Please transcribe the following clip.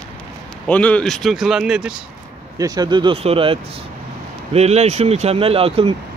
Onu üstün kılan nedir? Yaşadığı dosdoğru hayattır. Verilen şu mükemmel akıl.